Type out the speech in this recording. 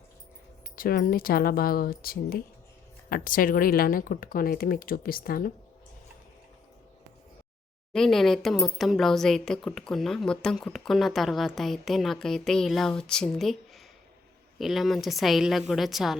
చూడండి, చాలా బాగా వచ్చింది. అటు సైడ్ కూడా ఇలానే కుట్టుకొని అయితే మీకు చూపిస్తాను. నేనైతే మొత్తం బ్లౌజ్ అయితే కుట్టుకున్నా. మొత్తం కుట్టుకున్న తర్వాత అయితే నాకైతే ఇలా వచ్చింది. ఇలా మంచి సైడ్లకు కూడా చాలా.